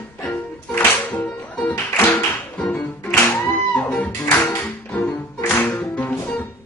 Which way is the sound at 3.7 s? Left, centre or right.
Centre.